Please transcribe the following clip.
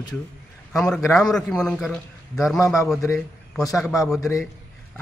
ଆମର ଗ୍ରାମରକ୍ଷୀମାନଙ୍କର ଦରମା ବାବଦରେ, ପୋଷାକ ବାବଦରେ।